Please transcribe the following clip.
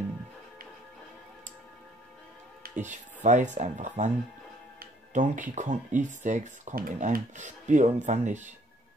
Ich weiß einfach, wann Donkey Kong Easter Eggs kommen in einem Spiel und wann nicht.